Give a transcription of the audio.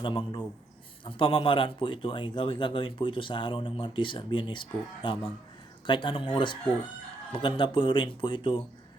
Lamang loob. Ang pamamaraan po ito ay gagawin po ito sa araw ng Martes at Biyernes po lamang. Kahit anong oras po, maganda po rin po ito.